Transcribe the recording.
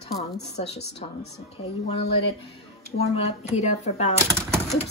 Tongs, such as tongs. Okay, you want to let it warm up, heat up for about, oops.